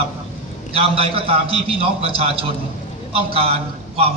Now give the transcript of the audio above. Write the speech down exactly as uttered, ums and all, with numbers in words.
ยามใดก็ตามที่พี่น้องประชาชนต้องการความ